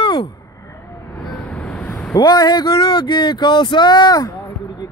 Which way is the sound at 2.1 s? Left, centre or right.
Left.